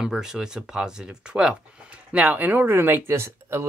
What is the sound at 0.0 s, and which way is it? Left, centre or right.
Speech, centre.